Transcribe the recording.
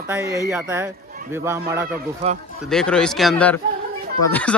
आता है, यही आता है विवाह माड़ा का गुफा। तो देख रहे हो इसके अंदर।